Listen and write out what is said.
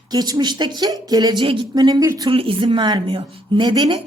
Geçmişteki geleceğe gitmenin bir türlü izin vermiyor. Nedeni?